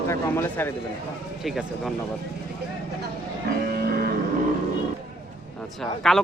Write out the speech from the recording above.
টাকা কম হলে ছাড়ে দেবেন। ঠিক আছে, ধন্যবাদ। আচ্ছা, কালো।